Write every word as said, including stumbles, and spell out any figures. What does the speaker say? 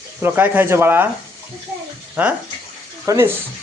तुला काय खायचं बाळा? हां, कणीस.